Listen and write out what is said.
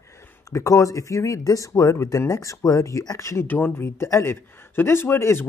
Because if you read this word with the next word, you actually don't read the alif. So this word is